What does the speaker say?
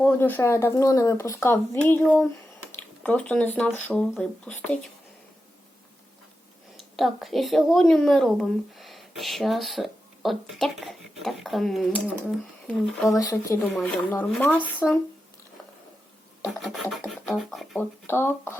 Помню, що я давно не випускав відео, просто не знав, що випустити. Так, і сьогодні ми робимо. Зараз от так, по висоті, думаю, нормас. Так, от так.